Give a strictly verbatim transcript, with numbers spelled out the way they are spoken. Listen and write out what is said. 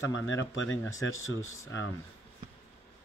Esta manera pueden hacer sus um,